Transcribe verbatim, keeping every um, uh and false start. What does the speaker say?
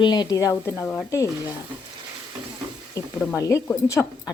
Tea తాగుతున్నా కాబట్టి ఇక ఇప్పుడు మళ్ళీ కొంచెం.